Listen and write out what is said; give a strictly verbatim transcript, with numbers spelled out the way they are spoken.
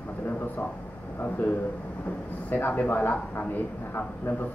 มันจะเริ่มทดสอบก็คือ setup เรียบร้อยละทางนี้นะครับ เริ่มทดสอบ